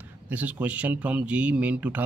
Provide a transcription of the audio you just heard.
This is question from JEE Main.